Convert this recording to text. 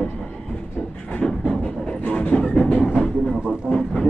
します。このためドアのボタンを押して。